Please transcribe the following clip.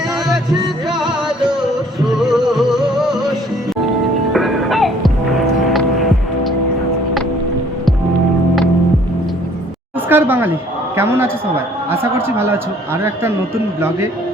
নমস্কার বাঙালি, কেমন আছো সবাই? আশা করছি ভালো আছো। আরও একটা নতুন ব্লগে।